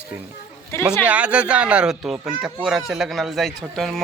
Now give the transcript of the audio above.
मग मी आजच जाणार होतो, पण त्या पोराच्या लग्नाला जायचं होतं.